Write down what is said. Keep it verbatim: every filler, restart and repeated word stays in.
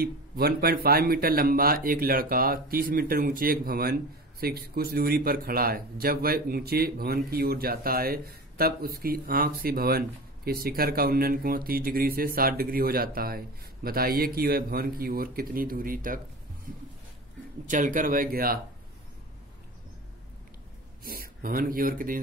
एक पॉइंट पाँच मीटर लंबा एक लड़का तीस मीटर ऊंचे एक भवन से कुछ दूरी पर खड़ा है। जब वह ऊंचे भवन की ओर जाता है तब उसकी आंख से भवन के शिखर का उन्नयन कोण तीस डिग्री से साठ डिग्री हो जाता है। बताइए कि वह भवन की ओर कितनी दूरी तक चलकर वह गया। भवन की ओर कितनी।